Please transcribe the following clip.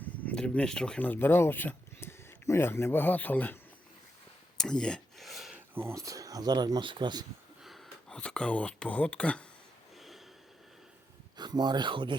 Дрібниць трохи назбиралося. Ну як, небагато, але є. От. А зараз у нас якраз отака от погодка. Хмари ходять.